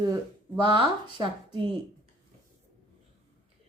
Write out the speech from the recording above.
வா சக்தி.